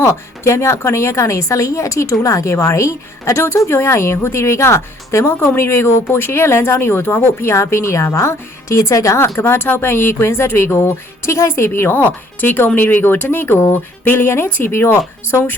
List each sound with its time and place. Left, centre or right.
0.0 s speech: left
9.4 s speech: left